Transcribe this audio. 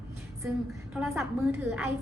ซึ่งโทรศัพท์มือถือ